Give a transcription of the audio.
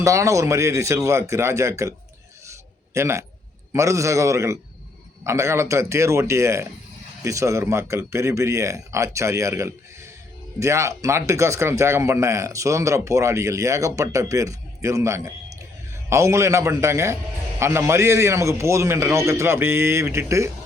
உண்டான ஒரு மரியாதை, செல்வாக்கு, ராஜாக்கள், என்ன மருது சகோதரர்கள், அந்த காலத்தில் தேர் ஓட்டிய விஸ்வகர்மாக்கள், பெரிய பெரிய ஆச்சாரியார்கள், நாட்டுக்காஸ்கரம் தியாகம் பண்ண சுதந்திர போராளிகள் ஏகப்பட்ட பேர் இருந்தாங்க. அவங்களும் என்ன பண்ணிட்டாங்க, அந்த மரியாதையை நமக்கு போதும் என்ற நோக்கத்தில் அப்படியே விட்டுட்டு.